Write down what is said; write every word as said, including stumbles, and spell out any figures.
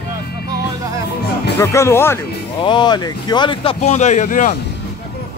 Trocando óleo? Olha, que óleo que tá pondo aí, Adriano?